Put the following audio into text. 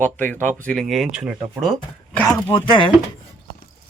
కొత్త top ceiling వేయించుకునేటప్పుడు. కాకపోతే.